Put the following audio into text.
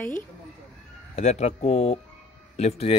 అదే truck lift.